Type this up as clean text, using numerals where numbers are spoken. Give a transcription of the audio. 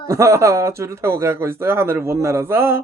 줄을 타고 가고 있어요? 하늘을 못 날아서?